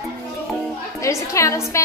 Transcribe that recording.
There's a can of Spam.